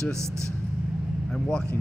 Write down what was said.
I'm walking.